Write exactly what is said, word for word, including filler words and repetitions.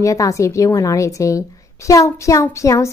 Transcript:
မြတ်သာစီပြေးဝင်လာတဲ့အချိန် ဖြောင်းဖြောင်းဖြောင်း။